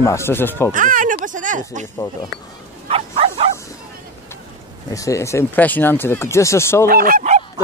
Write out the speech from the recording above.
Más, eso es poco. Ah, no pasa nada. Sí, es poco. Es impresionante. Just solo.